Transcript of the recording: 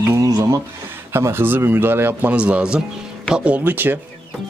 Olduğunuz zaman hemen hızlı bir müdahale yapmanız lazım. Ha oldu ki.